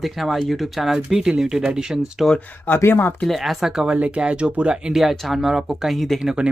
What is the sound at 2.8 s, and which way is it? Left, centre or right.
Speech, left.